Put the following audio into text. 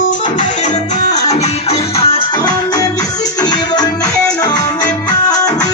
मेहरबानी, हाथों में बिस्की और नैनों में पानी।